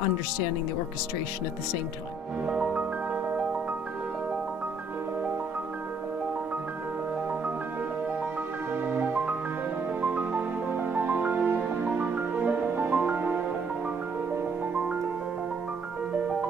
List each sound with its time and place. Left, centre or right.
2.4 s music: centre
8.8 s music: right
10.3 s music: right
16.1 s music: right